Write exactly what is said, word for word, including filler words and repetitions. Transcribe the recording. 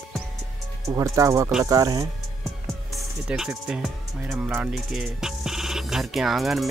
उभरता हुआ कलाकार हैं। ये देख सकते हैं महीराम मरांडी के घर के आंगन में।